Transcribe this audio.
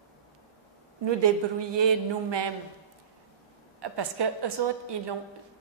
Nous débrouiller nous-mêmes. Parce que eux autres, ils ont.